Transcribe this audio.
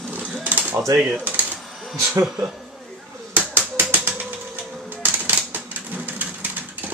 I'll take it.